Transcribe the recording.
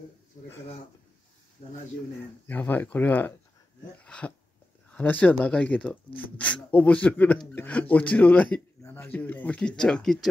それから70年。やばい、これは、話は長いけど、面白くない。オチのない。 70年。もう切っちゃう、切っちゃう。